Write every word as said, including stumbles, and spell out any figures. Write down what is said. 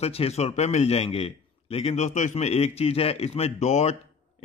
से छः सौ रुपये मिल जाएंगे। लेकिन दोस्तों इसमें एक चीज़ है, इसमें डॉट।